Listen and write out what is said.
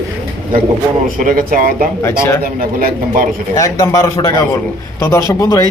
দেখবো 1500 টাকা চাওয়া দাম। আচ্ছা। দাম না করলে একদম 1200 টাকা। একদম 1200 টাকা পড়বো। তো দর্শক বন্ধুরা, এই